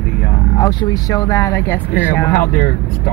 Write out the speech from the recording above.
Oh, should we show that? I guess we shall. How they're.